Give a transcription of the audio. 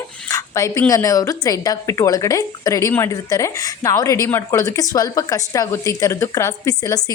Piping ಅನ್ನೋರು thread ಹಾಕ್ಬಿಟ್ಟು ಒಳಗಡೆ ರೆಡಿ ಮಾಡಿರ್ತಾರೆ. ನಾವು ರೆಡಿ ಮಾಡ್ಕೊಳ್ಳೋದಕ್ಕೆ ಸ್ವಲ್ಪ ಕಷ್ಟ ಆಗುತ್ತೆ. ಈ ಥರದ್ದು ಕ್ರಾಸ್ ಪೀಸ್ ಎಲ್ಲ.